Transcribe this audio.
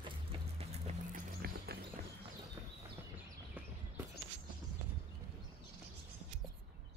(no speech)